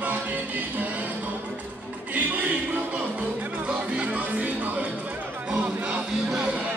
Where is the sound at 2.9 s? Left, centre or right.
Right.